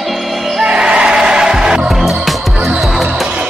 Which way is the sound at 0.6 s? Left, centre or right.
Right.